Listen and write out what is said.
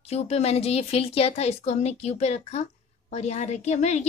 Q पे मैंने जो ये फिल किया था इसको हमने क्यू पे रखा और यहाँ रख के हमें।